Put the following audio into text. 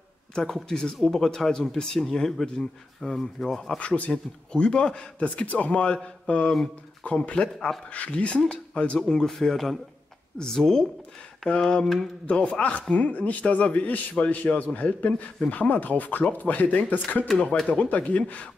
Da guckt dieses obere Teil so ein bisschen hier über den Abschluss hier hinten rüber. Das gibt's auch mal komplett abschließend, also ungefähr dann so. Darauf achten, nicht, dass er wie ich, weil ich ja so ein Held bin, mit dem Hammer drauf kloppt, weil ihr denkt, das könnte noch weiter runtergehen.